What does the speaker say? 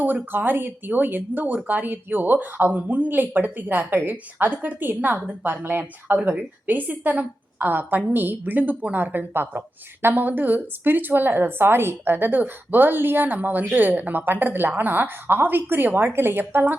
ஒரு காரியத்தையோ, எந்த ஒரு காரியத்தையோ அவங்க முன்னிலைப்படுத்துகிறார்கள். அதுக்கடுத்து என்ன ஆகுதுன்னு பாருங்களேன். அவர்கள் வேசித்தனம் பண்ணி விழுந்து போனார்கள்னு பார்க்குறோம். நம்ம வந்து ஸ்பிரிச்சுவலா, சாரி, அதாவது வேர்ல்ட்லியா நம்ம வந்து நம்ம பண்றதில்ல. ஆனா ஆவிக்குரிய வாழ்க்கையில எப்பெல்லாம்